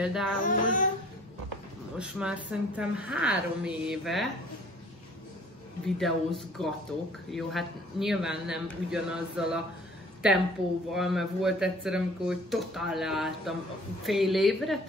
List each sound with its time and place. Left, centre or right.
0.0 s speech: centre
0.4 s a sound: left
2.0 s speech: centre
5.9 s speech: centre
10.9 s speech: centre